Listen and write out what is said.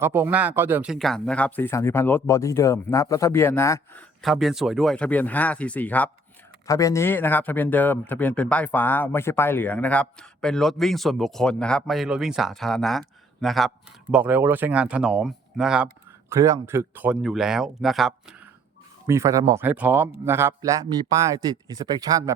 กระโปรงหน้าก็เดิมเช่นกันนะครับ สีสันผิวพรรณรถบอดี้เดิมนะครับแล้วทะเบียนนะ ทะเบียนสวยด้วยทะเบียน 544 ครับ ทะเบียนนี้นะครับ ทะเบียนเดิม ทะเบียนเป็นป้ายฟ้าไม่ใช่ป้ายเหลืองนะครับ เป็นรถวิ่งส่วนบุคคลนะครับ ไม่ใช่รถวิ่งสาธารณะนะครับ บอกเลยว่ารถใช้งานถนอมนะครับ เครื่องถึกทนอยู่แล้วนะครับ มีไฟตัดหมอกให้พร้อมนะครับ และมีป้ายติด inspection แบบ